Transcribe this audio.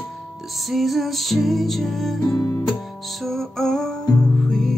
The seasons changing, so are we.